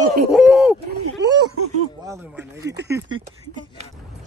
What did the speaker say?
Wildin', my nigga.